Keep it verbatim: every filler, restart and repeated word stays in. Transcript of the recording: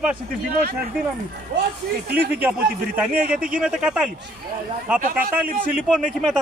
Της δημόσιας δύναμης και κλήθηκε από την Πρυτανεία γιατί γίνεται κατάληψη. Από κατάληψη λοιπόν έχει μετα...